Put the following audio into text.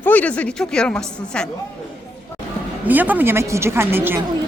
Poyraz Ali, çok yaramazsın sen. Mia da mı yemek yiyecek anneciğim?